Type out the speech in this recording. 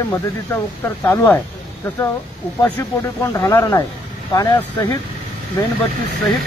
मदतीचा उपचार चालू आहे, तसं उपाशी पोटी कोण राहणार नाही. पाण्यासहित मेणबत्तीसहित.